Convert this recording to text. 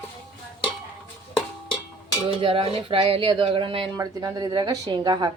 ಇದು ಜರಾನಿ ಫ್ರೈ ಅಲ್ಲಿ ಅದು ಅಗಳನ್ನ ಏನು ಮಾಡ್ತೀನಿ ಅಂದ್ರೆ ಇದ್ರಾಗ ಶೇಂಗಾ ಹಾಕ್ತೀನಿ.